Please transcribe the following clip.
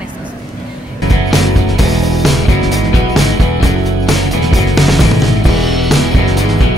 Estos.